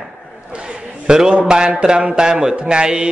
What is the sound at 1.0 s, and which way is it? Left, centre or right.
Speech, centre.